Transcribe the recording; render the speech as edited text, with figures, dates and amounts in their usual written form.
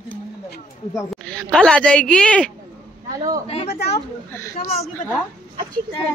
कल आ जाएगी। बताओ कब आओगी, बताओ। अच्छी।